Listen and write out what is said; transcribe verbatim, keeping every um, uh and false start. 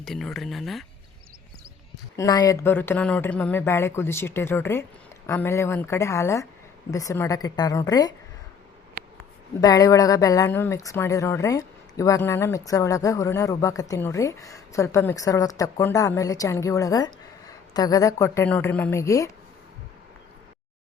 ನೋಡ್ರಿ ನಾನು. ನಾ ಎದ್ದು ಬರುತ್ತನ ನೋಡ್ರಿ, ಮಮ್ಮಿ ಬ್ಯಾಳೆ ಕುದಿಸಿಟ್ಟಿದ್ರು ನೋಡ್ರಿ. ಆಮೇಲೆ ಒಂದು ಕಡೆ ಹಾಲು ಬಿಸಿ ಮಾಡಕ್ಕೆ ಇಟ್ಟಾರ ನೋಡ್ರಿ. ಬ್ಯಾಳೆ ಒಳಗೆ ಬೆಲ್ಲನೂ ಮಿಕ್ಸ್ ಮಾಡಿದ್ರು ನೋಡ್ರಿ. ಇವಾಗ ನಾನು ಮಿಕ್ಸರ್ ಒಳಗೆ ಹೂರಣ ರುಬ್ಬಾಕತ್ತೀನಿ ನೋಡ್ರಿ. ಸ್ವಲ್ಪ ಮಿಕ್ಸರ್ ಒಳಗೆ ತಕ್ಕೊಂಡು ಆಮೇಲೆ ಚಾಣ್ಗಿ ಒಳಗೆ ತೆಗೆದ ಕೊಟ್ಟೆ ನೋಡ್ರಿ ಮಮ್ಮಿಗೆ.